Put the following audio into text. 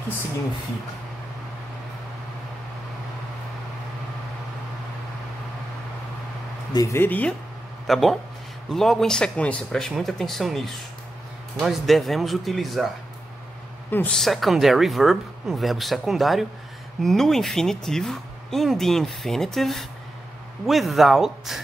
Que significa deveria, tá bom? Logo em sequência, preste muita atenção nisso. Nós devemos utilizar um secondary verb, um verbo secundário, no infinitivo, in the infinitive, without.